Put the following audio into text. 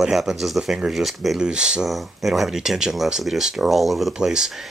What happens is the fingers just, they lose, they don't have any tension left, so they just are all over the place.